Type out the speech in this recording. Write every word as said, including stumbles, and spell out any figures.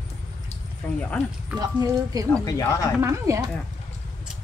Còn vỏ nè. Gọt như kiểu mình cái vỏ thôi. Mắm vậy. Dạ.